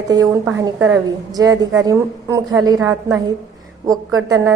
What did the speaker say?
येथे येऊन पाहणी करावी. जे अधिकारी मुख्यालयी राहत नाहीत, वक्कड त्यांना.